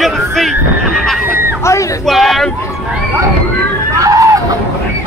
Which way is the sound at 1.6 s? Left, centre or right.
Left.